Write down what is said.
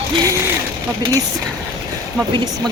Mabilis. Mabilis.